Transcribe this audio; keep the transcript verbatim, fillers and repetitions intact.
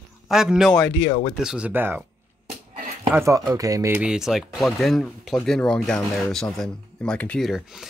I have no idea what this was about. I thought, okay, maybe it's like plugged in, plugged in wrong down there or something in my computer.